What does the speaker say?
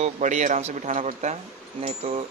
बड़ी आराम से बिठाना पड़ता है, नहीं तो।